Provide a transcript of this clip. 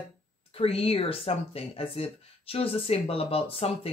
Create something as if choose a symbol about something.